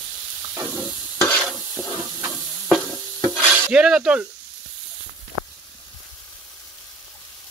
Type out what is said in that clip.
ஜீரகத்தூள்.